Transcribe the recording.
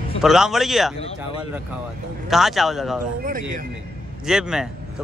Programme बढ़ गया। मैंने चावल रखा हुआ था। कहाँ चावल रखा हुआ है? जेब में। जेब में। तो।